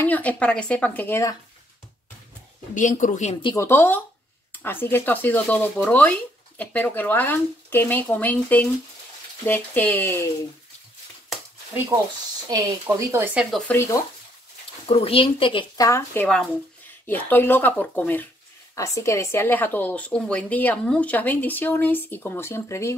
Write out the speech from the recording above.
Es para que sepan que queda bien crujientico todo. Así que esto ha sido todo por hoy. Espero que lo hagan, que me comenten de este rico codito de cerdo frito, crujiente que está, que vamos. Y estoy loca por comer. Así que desearles a todos un buen día, muchas bendiciones y como siempre digo,